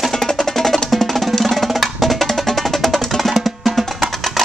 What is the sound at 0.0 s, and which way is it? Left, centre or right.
Music, centre.